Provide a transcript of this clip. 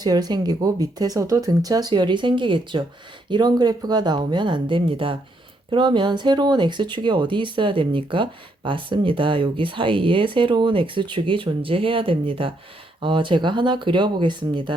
수열 생기고 밑에서도 등차 수열이 생기겠죠. 이런 그래프가 나오면 안 됩니다. 그러면 새로운 X축이 어디 있어야 됩니까? 맞습니다. 여기 사이에 새로운 X축이 존재해야 됩니다. 제가 하나 그려보겠습니다.